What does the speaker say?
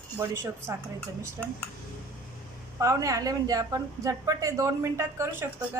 बडीशोप साखरेचं मिश्रण. पाहुणे आले म्हणजे आपण झटपट हे 2 मिनिटात करू शकतो.